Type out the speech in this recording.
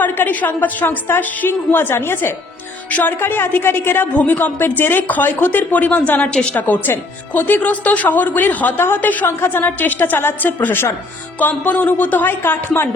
সরকারি সংবাদ সংস্থা সিংহুয়া জানিয়েছে, সরকারি আধিকারিকেরা ভূমিকম্পের জেরে ক্ষয়ক্ষতির পরিমাণ জানার চেষ্টা করছেন। ক্ষতিগ্রস্ত শহরগুলির হতাহতের সংখ্যা জানার চেষ্টা চালাচ্ছে প্রশাসন। কম্পন অনুভূত হয় কাঠমান্ডু।